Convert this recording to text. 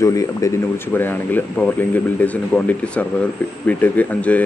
ജോലി അപ്ഡേറ്റിനെ കുറിച്ച് പറയുകയാണെങ്കിൽ, power link ബിൽഡേഴ്സിന് quantity surveyor BTech 5.